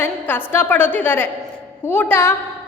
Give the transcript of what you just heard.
ಕಷ್ಟಪಡುತ್ತಿದ್ದಾರೆ. ಊಟ.